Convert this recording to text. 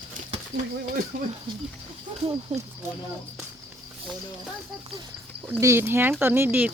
อุ้ยอุ้ยอุ้ยอุ้ย Oh no. Oh no. ดีดแฮงตัวนี้ดีด